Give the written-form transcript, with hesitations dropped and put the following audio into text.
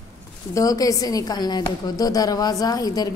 The कैसे निकालना है देखो, द दरवाजा इधर।